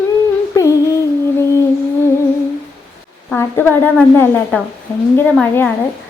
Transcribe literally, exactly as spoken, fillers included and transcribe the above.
പീലിയിൽ. പാട്ട് പാടാൻ വന്നതല്ല കേട്ടോ, ഭയങ്കര മഴയാണ്.